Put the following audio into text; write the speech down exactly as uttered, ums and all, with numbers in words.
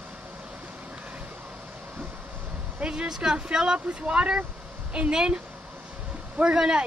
They're just gonna fill up with water, and then we're gonna